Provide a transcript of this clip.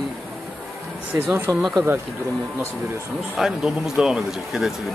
Sezon sonuna kadarki durumu nasıl görüyorsunuz? Aynı dolumuz devam edecek hedeflediğimiz.